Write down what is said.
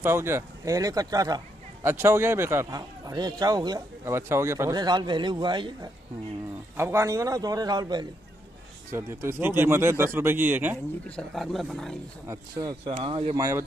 हो गया? पहले कच्चा था। अच्छा हो गया है बेकार? हाँ, अरे अच्छा हो गया। अब अच्छा हो गया। पहले 14 साल पहले हुआ है ये। अब का नहीं होना, 14 साल पहले। चलिए, तो इसकी कीमत है 10 रुपए की एक है। बहन जी की सरकार में बनाए। अच्छा अच्छा, हाँ ये मायावती।